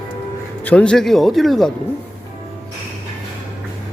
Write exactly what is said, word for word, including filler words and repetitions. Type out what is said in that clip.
전 세계 어디를 가도.